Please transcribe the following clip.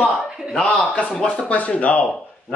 Nah, Kasam, what's the question now?